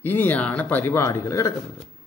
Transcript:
ഇനിയാണ് പരിപാടികൾ കിടക്കുന്നത്.